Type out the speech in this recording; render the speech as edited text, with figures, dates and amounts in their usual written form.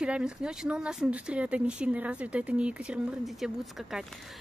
Челябинск не очень, но у нас индустрия это не сильно развита, это не Екатеринбург, где тебе будут скакать.